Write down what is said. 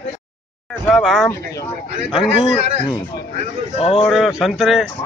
साहब आम, अंगूर और संतरे।